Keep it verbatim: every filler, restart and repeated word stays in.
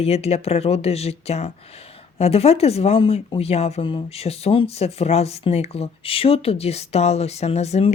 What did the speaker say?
Для природи життя. А давайте з вами уявимо, що сонце враз зникло. Що тоді сталося на землі?